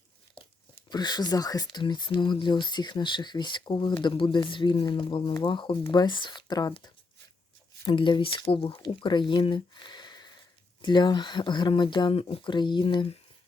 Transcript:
Прошу захисту міцного для усіх наших військових, де буде звільнено Волноваху без втрат для військових України, для громадян України.